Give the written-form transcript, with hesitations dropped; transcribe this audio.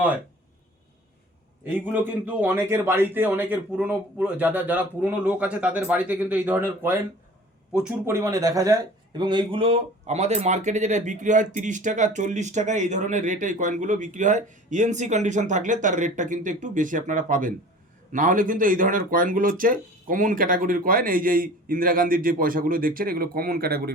নয়। এইগুলো কিন্তু অনেকের বাড়িতে, অনেকের পুরনো, যারা যারা পুরনো লোক আছে তাদের বাড়িতে কিন্তু এই ধরনের কয়েন প্রচুর পরিমাণে দেখা যায়। এবং এইগুলো আমাদের মার্কেটে যেটা বিক্রি হয় 30 টাকা, 40 টাকা, এই ধরনের রেটে এই কয়েনগুলো বিক্রি হয়। ইএনসি কন্ডিশন থাকলে তার রেটটা কিন্তু একটু বেশি আপনারা পাবেন, না হলে কিন্তু এই ধরনের কয়েনগুলো হচ্ছে কমন ক্যাটাগরির কয়েন। এই যে ইন্দিরা গান্ধীর যে পয়সাগুলো দেখছেন, এগুলো কমন ক্যাটাগরির।